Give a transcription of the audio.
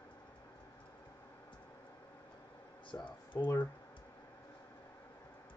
Fuller.